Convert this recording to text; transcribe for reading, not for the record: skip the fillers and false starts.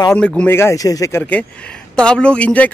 Round में घूमेगा ऐसे ऐसे करके। तो आप लोग एंजॉय।